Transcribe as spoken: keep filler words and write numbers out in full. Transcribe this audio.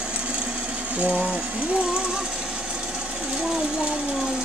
Wah, wah. Wah, wah, wah.